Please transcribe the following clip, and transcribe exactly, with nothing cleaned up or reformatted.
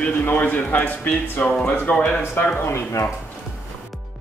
Really noisy at high speed, so let's go ahead and start on it now.